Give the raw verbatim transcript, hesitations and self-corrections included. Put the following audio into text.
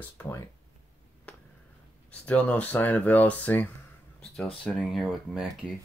This point. Still no sign of Elsie. Still sitting here with Mickey.